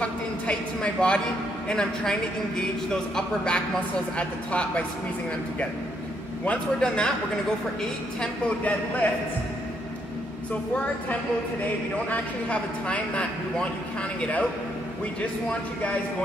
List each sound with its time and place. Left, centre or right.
0.0 s a sound: centre
1.7 s a man's voice: centre
6.4 s a man's voice: centre
8.2 s a man's voice: centre
10.5 s a man's voice: centre